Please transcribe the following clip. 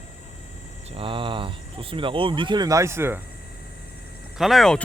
자, 좋습니다. 오, 미켈님 나이스. 가나요?